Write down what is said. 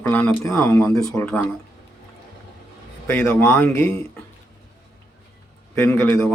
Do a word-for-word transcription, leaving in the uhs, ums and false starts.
சாப்பிட்லான்னத்தையும் அவங்க வந்து சொல்கிறாங்க. இப்போ இதை வாங்கி பெண்கள் இதை.